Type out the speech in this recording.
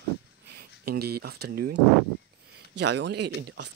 In the afternoon. Yeah, I only ate in the afternoon.